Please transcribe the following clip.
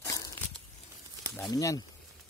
Dami niyan.